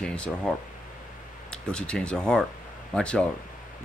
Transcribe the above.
Changed her heart. Though she changed her heart, my child.